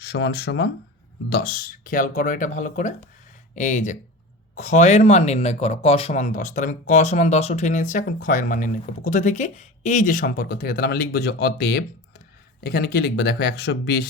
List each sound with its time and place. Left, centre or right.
0.0 s speech: left